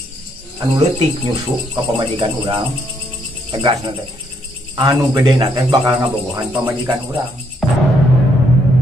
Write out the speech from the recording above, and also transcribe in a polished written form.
Anu leutik nyusu ka pamajikan urang tegasna teh. Anu gede na teh bakal ngabogohan pamajikan urang.